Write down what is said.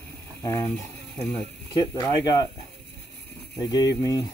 And in the kit that I got, they gave me